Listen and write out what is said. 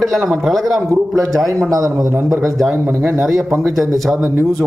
இல்லை, நம்ம டெலிகிராம் குரூப்பில் ஜாயின் பண்ணாத நமது நண்பர்கள் ஜாயின் பண்ணுங்க. நிறைய பங்குச்சந்தை சார்ந்த நியூஸ்.